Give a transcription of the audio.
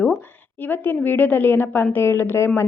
ಇವತ್ತಿನ ವಿಡಿಯೋದಲ್ಲಿ ಏನಪ್ಪ ಅಂತ ಹೇಳಿದ್ರೆ, ಮನೆ.